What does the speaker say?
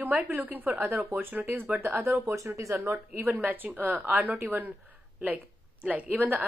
You might be looking for other opportunities, but the other opportunities are not even matching, are not even like even the